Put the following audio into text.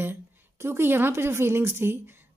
क्योंकि यहाँ पे जो फीलिंग्स थी।